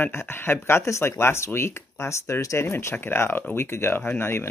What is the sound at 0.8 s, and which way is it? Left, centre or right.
Speech, left.